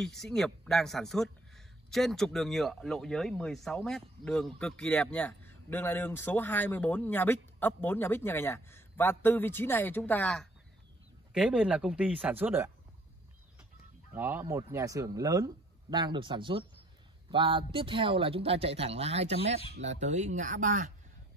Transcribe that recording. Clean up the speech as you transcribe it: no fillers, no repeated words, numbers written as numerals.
Sĩ nghiệp đang sản xuất trên trục đường nhựa lộ giới 16 m, đường cực kỳ đẹp nha. Đường là đường số 24 Nhà Bích, ấp 4 Nhà Bích nha cả nhà. Và từ vị trí này chúng ta kế bên là công ty sản xuất rồi ạ. Đó, một nhà xưởng lớn đang được sản xuất. Và tiếp theo là chúng ta chạy thẳng là 200 m là tới ngã ba.